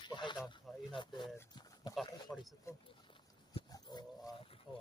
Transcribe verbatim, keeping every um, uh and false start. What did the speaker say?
Waxay dhaantaa inaad maqaaxi fadhiisato oo aad muxuu.